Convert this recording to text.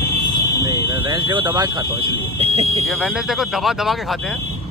नहीं, मैं वेडनेसडे को दबा के खाता हूँ इसलिए। ये वेडनेसडे को दबा दबा के खाते हैं।